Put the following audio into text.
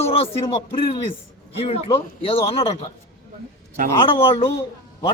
Cinema pre release ఈవెంట్లో ఏదో అన్నాడంట, ఆడవాళ్ళు.